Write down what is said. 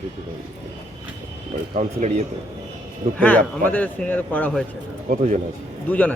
মানে কাউন্সিলের ইয়েতে ঢুকতে হ্যাঁ, আমাদের সিনিয়র করা হয়েছে। কতজন আছে? দুজন।